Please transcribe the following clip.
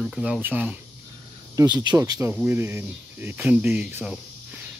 Because I was trying to do some truck stuff with it and it couldn't dig. So.